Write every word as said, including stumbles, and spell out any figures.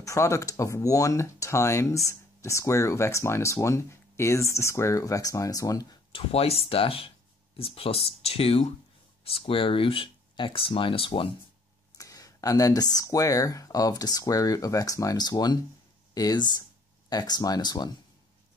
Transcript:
The product of one times the square root of x minus one is the square root of x minus one. Twice that is plus two square root x minus one. And then the square of the square root of x minus one is x minus one.